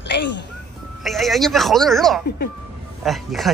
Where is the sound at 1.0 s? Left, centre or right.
Centre.